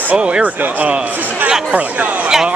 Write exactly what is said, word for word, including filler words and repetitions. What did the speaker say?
Oh, Erica, uh, Harlacher. Uh,